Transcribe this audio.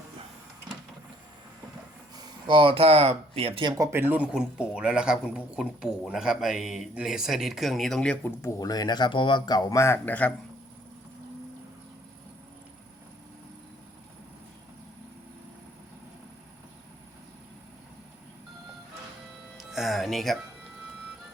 ก็ถ้าเปรียบเทียบก็เป็นรุ่นคุณปู่แล้วนะครับ คุณปู่นะครับไอเลเซอร์ดิสเครื่องนี้ต้องเรียกคุณปู่เลยนะครับ เพราะว่าเก่ามากนะครับ นี่ครับ